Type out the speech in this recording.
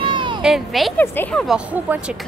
In Vegas, they have a whole bunch of